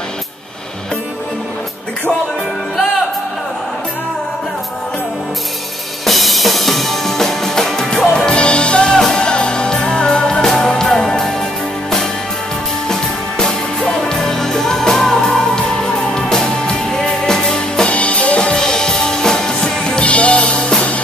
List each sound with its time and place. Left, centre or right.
6.0 s music: centre
12.8 s music: centre